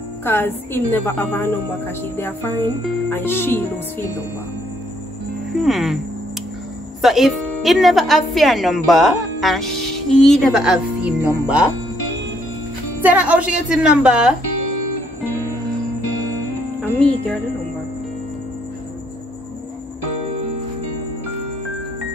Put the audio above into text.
'Cause him never have her number 'cause she deh a foreign and she lose fi him number. So if him never have fi her number and she never have fi him number, then how she get him number? A mi give her di number.